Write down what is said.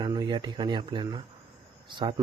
मित्रांनो, या ठिकाणी आपल्याला 7.